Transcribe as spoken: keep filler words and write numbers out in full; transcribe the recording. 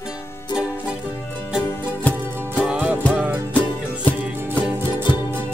My heart can sing.